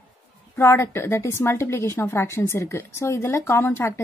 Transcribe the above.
Product, that is multiplication of fractions இருக்குது. So இதில் common factor.